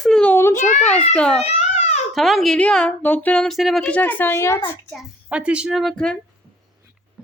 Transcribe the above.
Oğlum çok hasta. Tamam geliyor. Doktor hanım sana bakacak, sen yat. Bakacağız. Ateşine bakın.